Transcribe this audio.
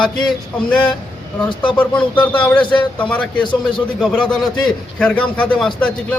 બાકી અમને રસ્તા પર પણ ઉતરતા આવડે છે. તમારા કેસો મેસોથી ગભરાતા નથી. ખેરગામ ખાતે વાંસદા ચીખલા.